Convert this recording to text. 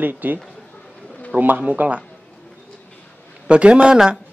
Di rumahmu kelak. Bagaimana?